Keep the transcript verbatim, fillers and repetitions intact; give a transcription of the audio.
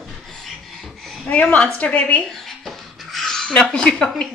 Are you a monster, baby? No, you don't need.